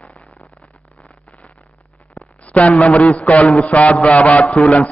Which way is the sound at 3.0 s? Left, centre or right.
Left.